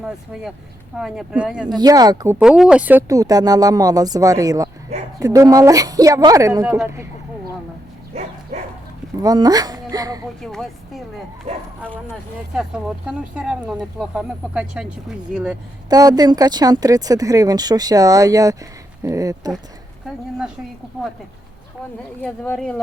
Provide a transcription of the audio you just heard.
Своя Аня, Аня Я купила, ось отут вона ламала, зварила. Ти думала, я варену Сказала, ти купувала. Вона Аня на роботі вгостили, а вона ж не ця солодка, ну все одно неплоха. Ми по качанчику з'їли. Та один качан 30 гривень, що ще, а я тут. Та ні на що її купувати. Вон, я зварила.